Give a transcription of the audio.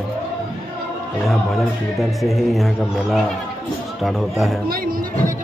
यहाँ भजन कीर्तन से ही यहाँ का मेला स्टार्ट होता है।